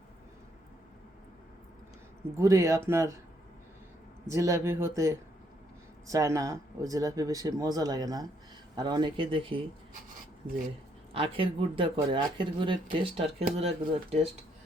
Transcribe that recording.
গুড়ে আপনার জিলাপি হতে চায় না, ওই জিলাপি বেশি মজা লাগে না। আর অনেকে দেখি যে আখের গুড়টা করে, আখের গুড়ের টেস্ট আর খেজুরের গুড়ের টেস্ট।